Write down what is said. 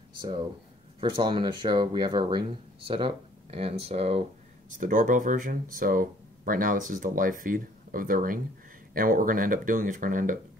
So first of all, I'm going to show we have a Ring set up, and so it's the doorbell version. So right now this is the live feed of the Ring, and what we're going to end up doing is we're going to end up